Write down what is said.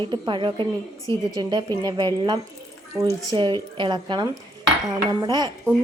പഴമൊക്കെ മിക്സ് ചെയ്തിട്ടുണ്ട്. പിന്നെ വെള്ളം ഒഴിച്ച് ഇളക്കണം. നമ്മുടെ.